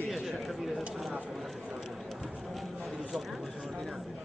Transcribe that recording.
Riesci a capire adesso? Di sotto come sono ordinati.